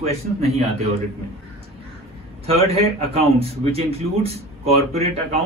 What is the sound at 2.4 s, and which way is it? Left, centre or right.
A man's voice, right.